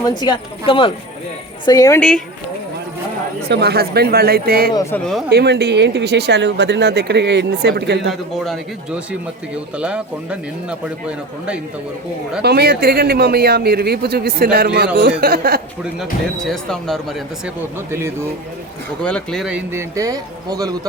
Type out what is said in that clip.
మంచిగా కమాన్. సో ఏమండి, సో మా హస్బెండ్ వాళ్ళైతే ఏమండి, ఏంటి విశేషాలు? బద్రీనాథ్ ఎక్కడికి ఎన్నిసేపటికి వెళ్తాం? బద్రీనాథ్ పోవడానికి జోషిమత్తి యువతల కొండ నిన్న పడిపోయిన కొండ ఇంతవరకు కూడా మామయ్య తిరగండి మామయ్య, మీరు వీపు చూపిస్తున్నారు మాకు. ఇప్పుడు ఇంకా క్లియర్ చేస్తా ఉన్నారు, మరి ఎంతసేపు అవుతుందో తెలియదు. ఒకవేళ క్లియర్ అయింది అంటే పోగలుగుతాం.